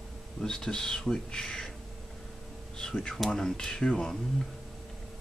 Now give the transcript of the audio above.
Was to switch switch 1 and 2 on.